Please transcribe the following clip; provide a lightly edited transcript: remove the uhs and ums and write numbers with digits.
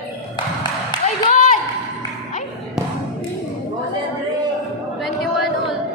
Ay, good! Ay! 21 all.